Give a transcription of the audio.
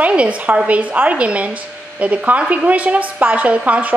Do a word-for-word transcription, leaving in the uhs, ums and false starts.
Strengthens Harvey's argument that the configuration of spatial construction.